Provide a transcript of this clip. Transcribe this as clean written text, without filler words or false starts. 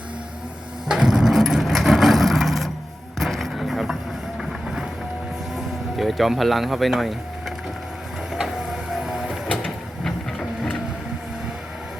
นี่ครับ เจอจอมพลังเข้าไปหน่อย